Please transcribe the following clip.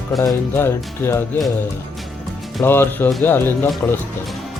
ಕಡೆಯಿಂದ ಎಂಟ್ರಿಯಾಗಿ ಫ್ಲವರ್ ಶೋಗೆ ಅಲ್ಲಿಂದ ಕಳಿಸ್ತಾರೆ.